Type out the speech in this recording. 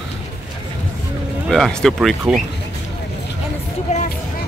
But yeah, still pretty cool.